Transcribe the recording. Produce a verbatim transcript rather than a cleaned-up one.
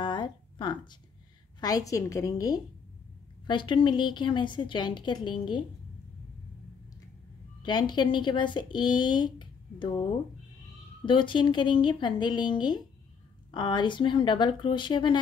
चार, पाँच, five chain करेंगे। फर्स्ट वन में लेके हम ऐसे ज्वाइंट कर लेंगे। ज्वाइंट करने के बाद से एक, दो, दो चेन करेंगे, फंदे लेंगे और इसमें हम डबल क्रोशिया बनाएंगे।